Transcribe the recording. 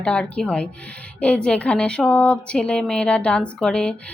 আর কি হয়। এই যে এখানে সব ছেলে মেয়েরা ডান্স করে।